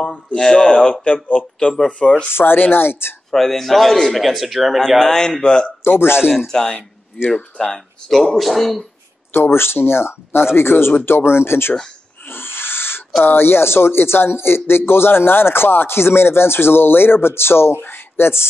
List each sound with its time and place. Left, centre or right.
0.0 s speech: centre
1.0 s speech: left
2.3 s speech: left
3.3 s speech: centre
4.7 s speech: centre
5.9 s speech: left
6.3 s speech: centre
8.1 s speech: centre
9.3 s speech: left
12.3 s owl: left
13.2 s speech: left